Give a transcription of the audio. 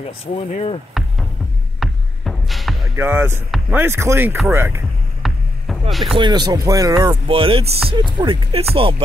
I got swimming here. All right, guys, nice clean creek. Not the cleanest on planet Earth, but it's not